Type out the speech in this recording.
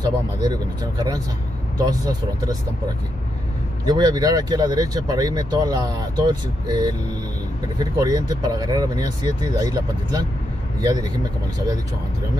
Gustavo Madero y Venustiano Carranza. Todas esas fronteras están por aquí. Yo voy a virar aquí a la derecha para irme todo el Periférico Oriente para agarrar Avenida 7 y de ahí la Pantitlán. Y ya dirigirme como les había dicho anteriormente.